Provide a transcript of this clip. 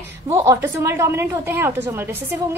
वो autosomal dominant होते हैं, ऑटोसोमल रिसेसिव होंगे।